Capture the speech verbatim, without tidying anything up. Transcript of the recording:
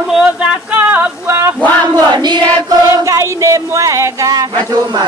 Mũthaka ũguo. Mwamuonire kũ? Ngai nĩ mwega. Matũma.